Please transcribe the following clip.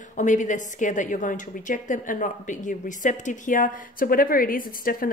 Or maybe they're scared that you're going to reject them and not be receptive here. So whatever it is, it's definitely